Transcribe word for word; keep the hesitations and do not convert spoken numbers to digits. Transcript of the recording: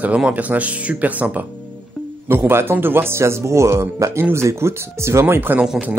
C'est vraiment un personnage super sympa. Donc on va attendre de voir si Hasbro, euh, bah, ils nous écoutent, si vraiment ils prennent en compte.